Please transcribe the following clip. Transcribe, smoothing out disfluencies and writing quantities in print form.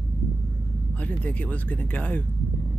I didn't think it was going to go.